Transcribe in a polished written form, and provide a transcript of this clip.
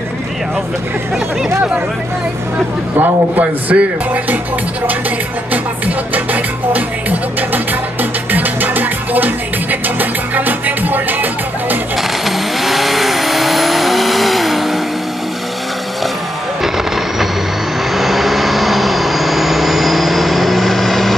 Vamos para encima.